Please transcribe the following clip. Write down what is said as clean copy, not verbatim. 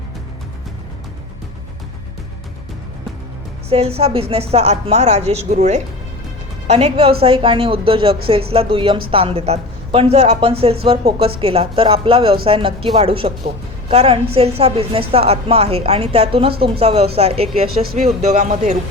Cells हा बिझनेसचा आत्मा, राजेश गुरुळे. अनेक व्यावसायिक आणि उद्योजक सेल्सला दुय्यम स्थान देतात, पण जर आपण सेल्सवर फोकस केला तर आपला व्यवसाय नक्की वाढू शकतो. कारण सेल्स हा बिझनेसचा आत्मा आहे आणि त्यातूनच तुमचा व्यवसाय एक यशस्वी उद्योगामध्ये.